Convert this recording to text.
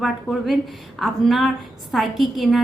পাঠ করবেন, আপনার সাইকিক এনার্জি।